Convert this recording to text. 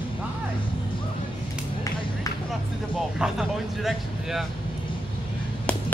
Nice. I really cannot see the ball because the ball in direction. Yeah.